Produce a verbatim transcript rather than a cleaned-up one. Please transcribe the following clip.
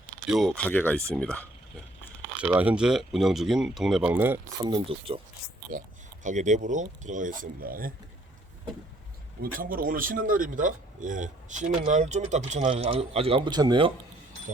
요 가게가 있습니다. 예. 제가 현재 운영 중인 동네방네 삼는 족족. 예, 가게 내부로 들어가겠습니다. 예. 오늘 참고로 오늘 쉬는 날입니다. 예, 쉬는 날 좀 이따 붙여놔요. 아, 아직 안 붙였네요.